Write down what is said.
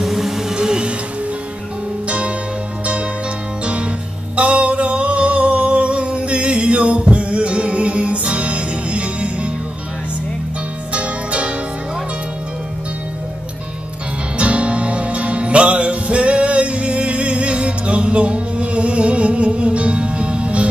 Out on the open sea, my fate alone.